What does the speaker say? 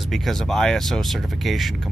Because of ISO certification.